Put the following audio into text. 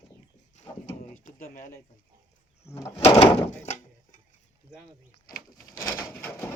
ಇದು ಇಷ್ಟುದ್ದ ಮೇಲೆ ಐತಂತ.